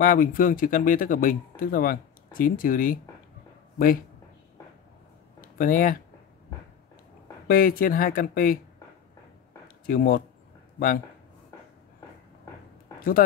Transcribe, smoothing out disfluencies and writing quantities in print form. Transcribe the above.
3 bình phương trừ căn B tất cả bình, tức là bằng 9 trừ đi B. Phần E, P trên 2 căn P trừ 1 bằng, chúng ta.